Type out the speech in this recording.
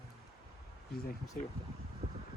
Bizden kimse yok.